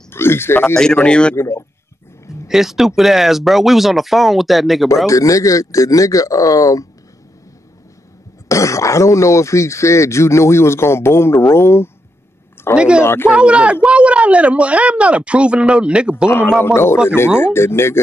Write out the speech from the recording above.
He said he didn't know, He don't even. you know. His stupid ass, bro. We was on the phone with that nigga, bro. But the nigga, I don't know if he said you knew he was gonna boom the room. I don't know. I can't Nigga, why would I? remember. Why would I let him? I'm not approving of no nigga booming my I don't know. The nigga, motherfucking room. the nigga.